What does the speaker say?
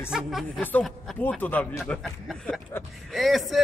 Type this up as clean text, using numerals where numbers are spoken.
Eles estão putos da vida. Esse.